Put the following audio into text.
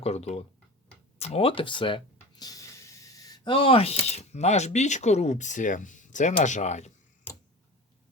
Кордон. От і все. Ой, наш біч — корупція. Це на жаль.